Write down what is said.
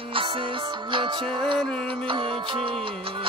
Sensiz geçer mi ki?